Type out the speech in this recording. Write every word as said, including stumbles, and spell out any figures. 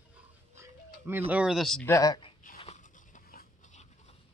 Let me lower this deck.